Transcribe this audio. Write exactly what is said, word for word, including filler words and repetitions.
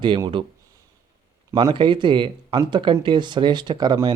దేవుడు. మనకైతే అంతకంటే శ్రేష్టకరమైన.